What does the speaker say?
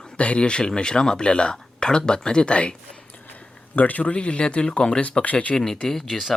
धैर्यशील मेश्राम आपल्याला ठळक बातम्या देत आहे. गडचिरोली जिल्ह्यातील काँग्रेस पक्षाचे नेते जेसा.